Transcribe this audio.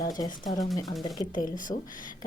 చేస్తారో మీ అందరికీ తెలుసు.